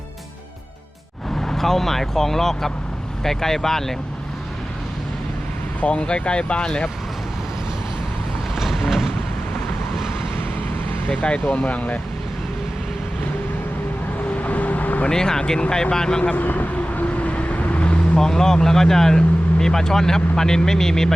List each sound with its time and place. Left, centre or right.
1.4 s speech: centre
5.8 s speech: left
8.5 s vehicle: centre
11.1 s speech: left
14.4 s vehicle: left
15.1 s speech: centre
16.3 s vehicle: left
18.2 s speech: centre